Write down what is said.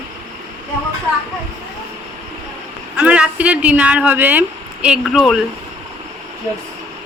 আমার রাত্রিরে ডিনার হবে এগ রোল।